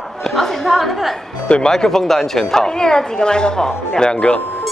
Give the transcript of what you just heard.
保险套那个。对，麦克风的安全套。里面有几个麦克风？两个。